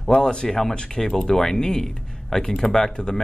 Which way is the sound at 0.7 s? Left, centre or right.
Left.